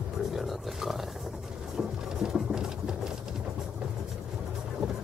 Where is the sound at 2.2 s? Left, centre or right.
Centre.